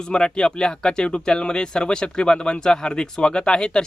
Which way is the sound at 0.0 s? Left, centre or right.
Left.